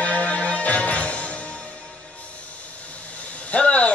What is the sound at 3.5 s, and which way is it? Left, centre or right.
Hiss, left.